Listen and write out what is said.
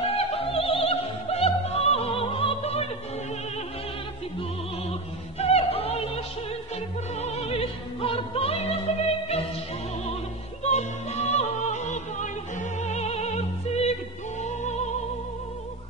Doch, dein Herzig doch, der allerschönste Preis, hat deines Winkes schon, doch dein Herzig doch.